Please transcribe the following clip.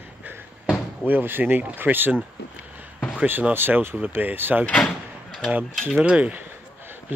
We obviously need to christen ourselves with a beer. So this is a little